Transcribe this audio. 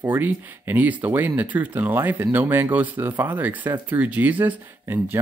And he's the way and the truth and the life, and no man goes to the Father except through Jesus. And